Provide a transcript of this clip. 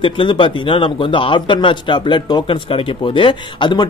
8ல இருந்து பாத்தீங்கன்னா நமக்கு வந்து ஆஃப்டர் மேட்ச் டாப்ல டோக்கன்ஸ் கிடைக்க போகுது. அது மட்டும்.